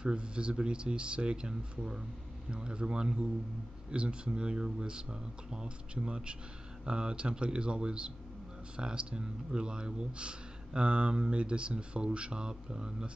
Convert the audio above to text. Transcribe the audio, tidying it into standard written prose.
For visibility's sake and for everyone who isn't familiar with cloth too much, template is always fast and reliable. Made this in Photoshop.